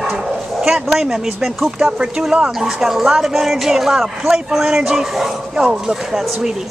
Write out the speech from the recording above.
Can't blame him. He's been cooped up for too long, and he's got a lot of energy, a lot of playful energy. Oh, look at that sweetie.